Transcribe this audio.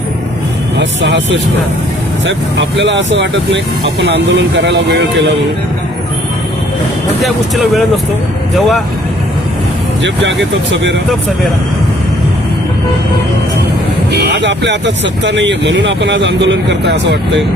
आज 66. साहेब, आपल्याला असं वाटत नाही आपण आंदोलन करायला वेळ केला म्हणून? कोणत्या गोष्टीला वेळ नसतो. जेव्हा जब जागे तब सवेरा. तब सवेरा. आज आपल्या हातात सत्ता नाहीये म्हणून आपण आज आंदोलन करताय असं वाटतंय.